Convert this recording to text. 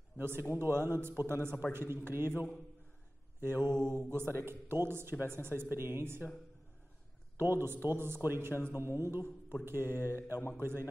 Meu segundo ano disputando essa partida incrível. Eu gostaria que todos tivessem essa experiência. Todos, todos os corintianos no mundo, porque é uma coisa.